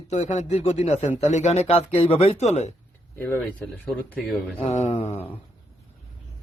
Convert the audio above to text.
তো এখানে দীর্ঘদিন আছেন, তাহলে এখানে কাজ কি এইভাবেই চলে? এভাবেই চলে, শুরুর থেকে এভাবেই চলে। আহ।